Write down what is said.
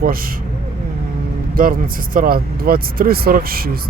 Також Дарниця стара 23,46.